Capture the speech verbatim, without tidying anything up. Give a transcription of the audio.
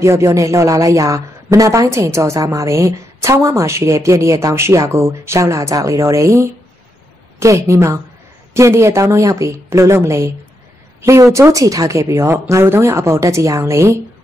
ပြောပြောနဲ့လှော်လာလိုက်ရာ မနက်ပိုင်းချိန်ကြော်စားမှာပင် ချောင်းဝမှာရှိတဲ့ပြင်တရဲ့တောင်ရှိရာကိုရောက်လာကြလေတော့တယ်။ကဲနီမောင် ပြင်တရဲ့တောင်တော့ရောက်ပြီ ဘယ်လိုလုပ်မလဲ။ လေကိုကြိုးချီထားခဲ့ပြီးတော့ ငါတို့သုံးယောက်အပေါ်တက်ကြည့်ရအောင်လေ။